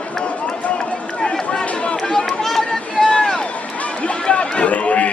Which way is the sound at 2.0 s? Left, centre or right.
Centre.